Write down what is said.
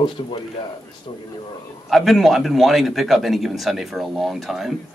Most of what he does. Don't get me wrong. I've been wanting to pick up Any Given Sunday for a long time.